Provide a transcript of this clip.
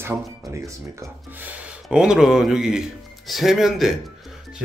3 아니겠습니까? 오늘은 여기 세면대.